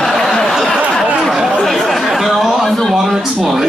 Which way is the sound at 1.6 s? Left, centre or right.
Centre.